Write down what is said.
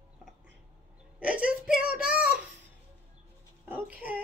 It just peeled off. Okay.